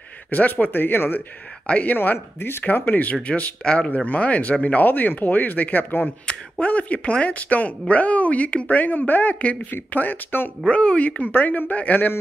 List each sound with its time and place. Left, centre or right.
0.3 s speech: left
1.7 s speech: left
6.6 s speech: left
9.9 s speech: left
10.7 s speech: left
11.1 s speech: left